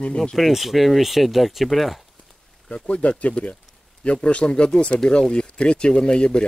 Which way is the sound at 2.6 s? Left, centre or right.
Left.